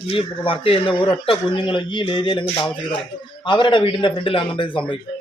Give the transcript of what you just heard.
ഈ വർക്ക് ചെയ്യുന്ന ഒരൊറ്റ കുഞ്ഞുങ്ങൾ ഈ ഏരിയയിലെങ്ങും താമസിക്കുന്നവരുണ്ട്. അവരുടെ വീടിന്റെ ഫ്രണ്ടിലാണെന്നുണ്ടെങ്കിൽ ഇത് സംഭവിക്കും.